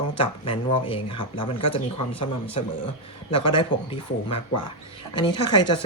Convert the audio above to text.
ต้องจับ manual เองอะครับ แล้วมันก็จะมีความสม่ำเสมอ แล้วก็ได้ผงที่ฟูมากกว่า อันนี้ถ้าใครจะ